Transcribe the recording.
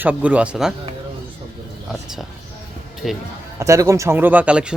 সব গরু আছে না? আচ্ছা ঠিক। আচ্ছা, এরকম সংগ্রহ বা কালেকশন।